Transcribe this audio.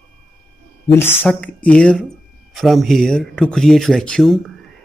Will suck air from here to create vacuum.